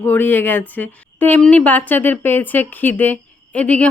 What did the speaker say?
গড়িয়ে গেছে। তেমনি বাচ্চাদের পেয়েছে খিদে। এদিকে।